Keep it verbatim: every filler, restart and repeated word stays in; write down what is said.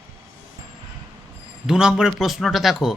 দু নম্বরের প্রশ্নটা দেখো।